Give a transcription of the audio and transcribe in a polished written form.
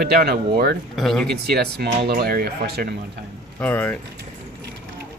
Put down a ward, and you can see that small little area for a certain amount of time. All right.